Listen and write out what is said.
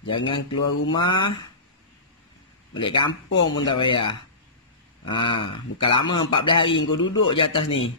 Jangan keluar rumah. Balik kampung pun tak payah. Bukan lama, 14 hari kau duduk je atas ni.